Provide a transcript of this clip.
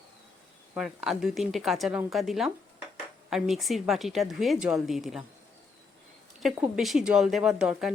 এবার আর 2-3টে কাঁচা লঙ্কা দিলাম, আর মিক্সির বাটিটা ধুয়ে জল দিয়ে দিলাম। এটা খুব বেশি জল দেওয়ার দরকার।